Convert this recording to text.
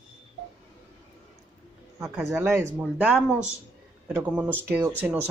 Acá ya la desmoldamos, pero como nos quedó, se nos